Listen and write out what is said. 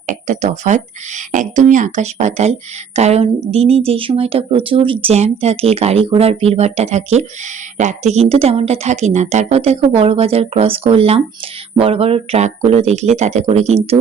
একটা তফাৎ, একদমই আকাশ পাতাল। কারণ দিনে যেই সময়টা প্রচুর জ্যাম থাকে, গাড়ি ঘোড়ার ভিড়ভাট্টা থাকে, রাত্রে কিন্তু তেমনটা থাকে না। তারপর দেখো বড় বাজার ক্রস করলাম, বড় বড় ট্রাকগুলো দেখলে তাতে করে কিন্তু।